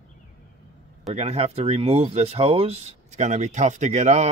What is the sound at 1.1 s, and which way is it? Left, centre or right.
Speech, right.